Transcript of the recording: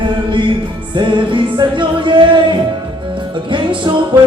လီဆယ်လီစပြောရဲ့အကင်းရှိုးပွဲ။